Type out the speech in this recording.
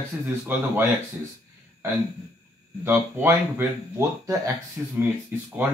Axis is called the y-axis, and the point where both the axes meets is called